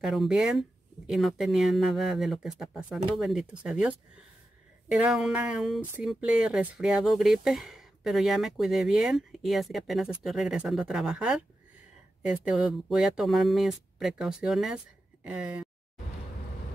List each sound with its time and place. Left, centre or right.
0.0 s speech: centre
4.9 s speech: centre